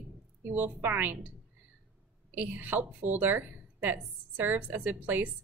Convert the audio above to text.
You will find a help folder that serves as a place